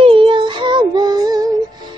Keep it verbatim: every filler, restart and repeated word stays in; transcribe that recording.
Your heaven.